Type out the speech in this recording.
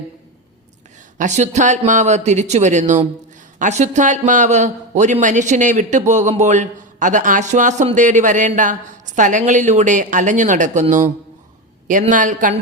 അശുദ്ധാത്മാവ് തിരിച്ചു വരുന്നു. അശുദ്ധാത്മാവ് ഒരു മനുഷ്യനെ വിട്ടുപോകുമ്പോൾ അത് ആശ്വാസം തേടി വരേണ്ട സ്ഥലങ്ങളിലൂടെ അലഞ്ഞു നടക്കുന്നു. എന്നാൽ